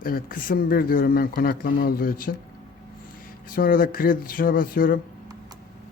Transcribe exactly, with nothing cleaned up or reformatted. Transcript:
Evet, kısım bir diyorum ben konaklama olduğu için. Sonra da kredi tuşuna basıyorum.